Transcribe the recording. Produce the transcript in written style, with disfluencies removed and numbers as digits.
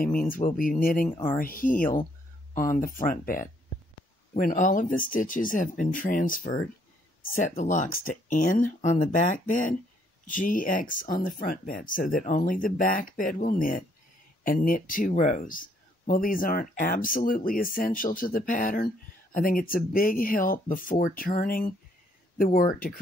Means we'll be knitting our heel on the front bed. When all of the stitches have been transferred, set the locks to N on the back bed, GX on the front bed, so that only the back bed will knit, and knit 2 rows. While these aren't absolutely essential to the pattern, I think it's a big help before turning the work to